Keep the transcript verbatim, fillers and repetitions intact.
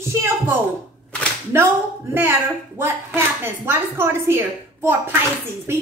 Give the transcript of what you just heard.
Cheerful, no matter what happens. Why this card is here for Pisces. Be